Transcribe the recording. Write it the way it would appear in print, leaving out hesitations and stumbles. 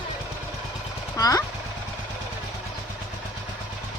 Ha?